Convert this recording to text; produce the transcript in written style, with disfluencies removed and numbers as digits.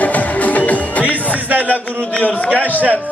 Biz sizlerle gurur duyuyoruz gençler.